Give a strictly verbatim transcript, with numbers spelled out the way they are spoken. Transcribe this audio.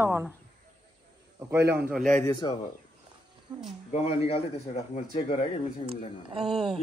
लगाउनु। अब कहिले आउँछ ल्याइदिएछु। अब गमला निकाल्दै त्यसरी राख्नु, मैले चेक गरेँ कि मिल्छ मिल्दैन। ए।